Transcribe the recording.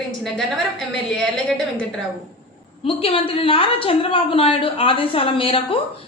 Gannavaram MLA Yarlagadda Venkatrao. ముఖ్యమంత్రి నారా చంద్రబాబు నాయుడు ఆదేశాల మేరకు